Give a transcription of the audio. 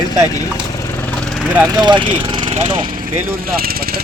ಹೇಳ್ತಾ ಇದ್ದೀನಿ. ಇದರ ಅಂಗವಾಗಿ ನಾನು ಬೇಲೂರಿನ ಪತ್ರ.